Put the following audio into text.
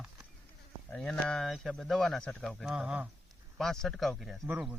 અને એના હિસાબે દવાના છંટકાવ કર્યા. 5 છંટકાવ કર્યા છે. બરોબર.